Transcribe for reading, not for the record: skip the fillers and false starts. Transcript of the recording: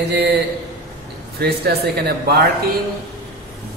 যে ফ্রেজটা আছে এখানে, বার্কিং।